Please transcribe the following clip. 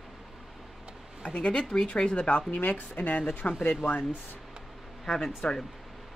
I think I did 3 trays of the balcony mix, and then the trumpeted ones haven't started.